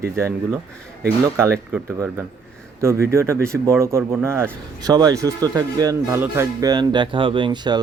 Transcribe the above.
ডিজাইনগুলো, এগুলো কালেক্ট করতে পারবেন। তো ভিডিওটা বেশি বড় করব না। আর সবাই সুস্থ থাকবেন, ভালো থাকবেন, দেখা হবে ইনশাআল্লাহ।